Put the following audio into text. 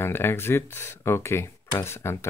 And exit. Okay, press enter.